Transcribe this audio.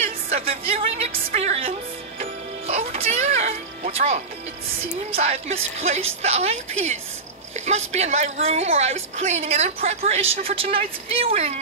Of the viewing experience. Oh dear. What's wrong? It seems I've misplaced the eyepiece. It must be in my room where I was cleaning it in preparation for tonight's viewing.